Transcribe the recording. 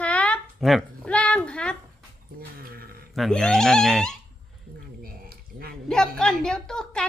ครับ นั่น ล่างครับ นั่นไง นั่นไง นั่นแหละ นั่นแหละ เดี๋ยวก่อน เดี๋ยวตัวกัน